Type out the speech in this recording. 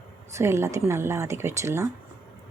So எல்லாத்தையும் நல்லா வதக்கி வச்சிடலாம்.